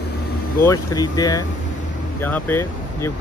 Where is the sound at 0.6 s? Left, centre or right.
Centre.